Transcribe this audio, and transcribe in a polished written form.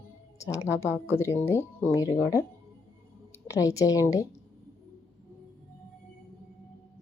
చాలా బాగా కుదిరింది. మీరు కూడా ట్రై చేయండి.